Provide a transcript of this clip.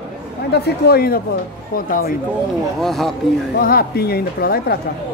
Ainda ficou ainda, Pontal ainda. Ficou uma rapinha aí. Uma rapinha ainda pra lá e pra cá.